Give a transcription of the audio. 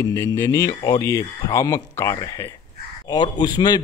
निंदनीय और ये भ्रामक कार्य है। और उसमें।